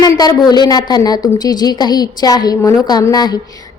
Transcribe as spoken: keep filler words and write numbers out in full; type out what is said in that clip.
नंतर भोलेनाथांना तुमची जी काही इच्छा आहे, मनोकामना आहे.